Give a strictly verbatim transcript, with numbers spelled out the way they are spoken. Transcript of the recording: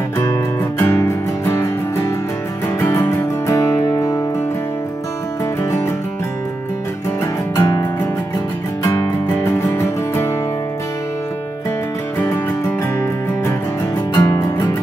(no speech)